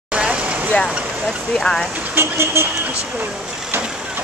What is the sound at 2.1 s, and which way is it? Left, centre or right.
Speech, right.